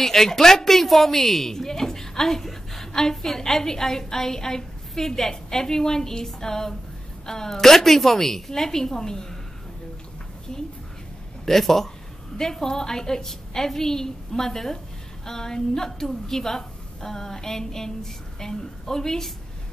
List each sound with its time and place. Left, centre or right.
0.0 s a woman's voice: centre
10.5 s a woman's voice: centre